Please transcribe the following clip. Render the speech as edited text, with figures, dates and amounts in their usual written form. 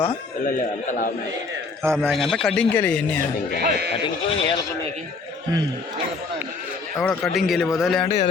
పిల్లలు అంత లాభమే. అంతా కటింగ్కి వెళ్ళి ఇవన్నీ. కటింగ్ ఏలుకునేకి. కూడా కటింగ్కి వెళ్ళిపోతా, లేదంటే.